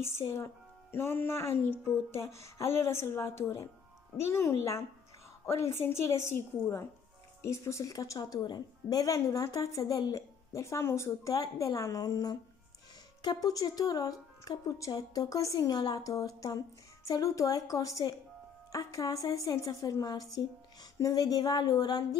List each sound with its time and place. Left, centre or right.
0.0 s speech: left
7.9 s speech: left